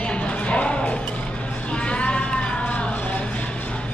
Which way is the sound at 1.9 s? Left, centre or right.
Left.